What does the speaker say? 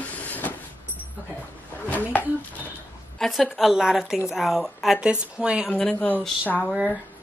Okay, my makeup. I took a lot of things out. At this point, I'm gonna go shower.